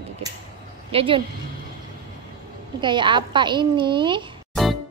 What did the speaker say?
Gigit. Ya Jun. Gaya apa ini?